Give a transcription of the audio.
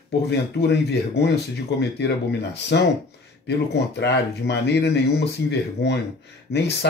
Porventura envergonham-se de cometer abominação? Pelo contrário, de maneira nenhuma se envergonham, nem